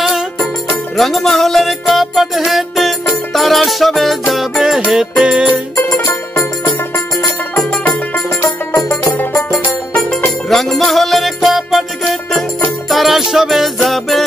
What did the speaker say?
রংমহলের কপাট হেঁটে তারা সবে যাবে হেঁটে। রংমহলের কপাট কেটে তারা সবে যাবে।